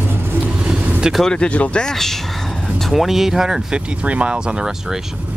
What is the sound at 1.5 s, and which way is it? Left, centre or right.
Speech, left.